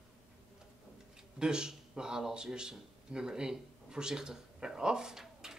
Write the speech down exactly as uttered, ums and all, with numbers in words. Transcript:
Dus we halen als eerste nummer één voorzichtig eraf.